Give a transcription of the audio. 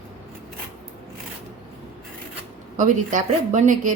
આવી રીતે આપણે બંને કેરી.